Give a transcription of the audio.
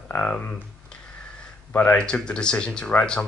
But I took the decision to write some.